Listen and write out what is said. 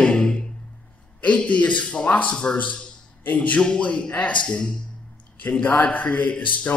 Atheist philosophers enjoy asking, can God create a stone?